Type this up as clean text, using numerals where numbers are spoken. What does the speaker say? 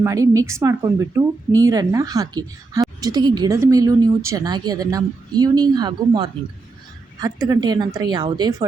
ಮಾಡಿ ಮಿಕ್ಸ್ ಮಾಡ್ಕೊಂಡ್ಬಿಟ್ಟು ನೀರನ್ನು ಹಾಕಿ. ಜೊತೆಗೆ ಗಿಡದ ಮೇಲೂ ನೀವು ಚೆನ್ನಾಗಿ ಅದನ್ನು ಈವ್ನಿಂಗ್ ಹಾಗೂ ಮಾರ್ನಿಂಗ್ 10 ಗಂಟೆಯ ನಂತರ ಯಾವುದೇ.